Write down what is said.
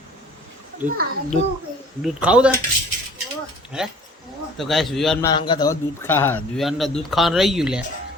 દૂધ દૂધ દૂધ ખાવું તા? હે, તો ગાઈસ, વિવાનમાં હંગાત હવે દૂધ ખા. વિવાનના દૂધ ખાવાનું રહી ગયું લે.